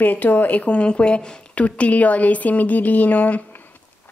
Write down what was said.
E comunque tutti gli oli e i semi di lino.